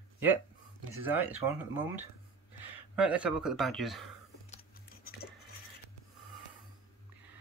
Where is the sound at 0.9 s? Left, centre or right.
Centre.